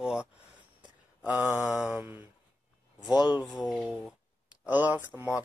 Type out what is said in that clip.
Volvo, a lot of the models.